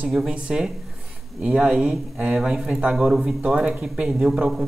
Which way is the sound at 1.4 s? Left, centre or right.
Centre.